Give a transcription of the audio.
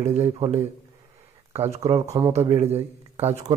বেড়ে যায়, ফলে কাজ করার ক্ষমতা বেড়ে যায়। কাজ করা।